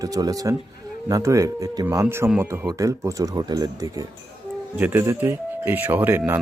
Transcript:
চলেছেন নাটোরের একটি মানসম্মত হোটেল প্রচুর হোটেলের দিকে। যেতে যেতেই এই শহরের নানা।